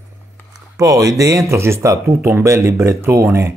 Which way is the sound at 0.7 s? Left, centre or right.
Right.